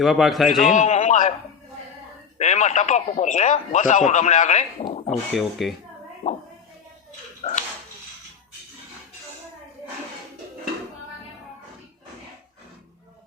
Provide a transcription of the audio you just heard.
એવા પાક થાય છે એમ? એમાં ટપક ઉપર છે, બતાવું તમને આગળ. Okay okay.